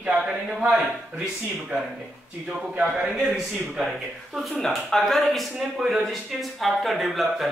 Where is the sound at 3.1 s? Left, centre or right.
Centre.